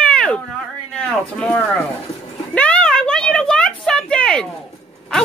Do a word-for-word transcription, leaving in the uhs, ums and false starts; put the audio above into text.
No, not right now. Tomorrow. No, I want you to watch something. No. I